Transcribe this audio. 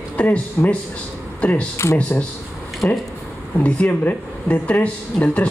3 meses, 3 meses, ¿eh? En diciembre, del 3.